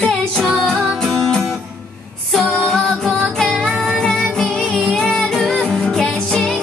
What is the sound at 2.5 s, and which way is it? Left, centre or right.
Music, centre.